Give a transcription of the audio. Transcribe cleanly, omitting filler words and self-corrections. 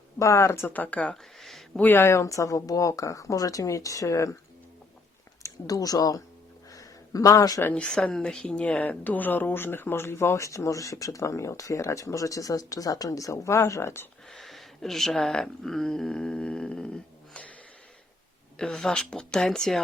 Bardzo taka bujająca w obłokach. Możecie mieć dużo marzeń sennych i nie, dużo różnych możliwości może się przed Wami otwierać. Możecie zacząć zauważać, że wasz potencjał